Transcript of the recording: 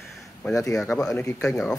Ngoài ra thì các bạn ấn đăng ký kênh ở góc.